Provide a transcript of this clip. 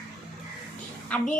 Abi.